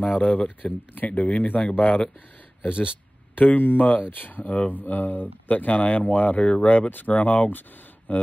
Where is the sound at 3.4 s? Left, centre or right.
Left.